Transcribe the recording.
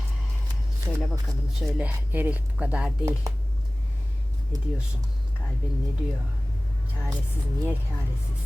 Söyle bakalım, söyle. Eril bu kadar değil. Ne diyorsun? Kalbin ne diyor? Çaresiz, niye çaresiz?